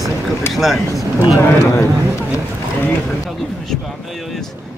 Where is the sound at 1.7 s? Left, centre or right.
Left.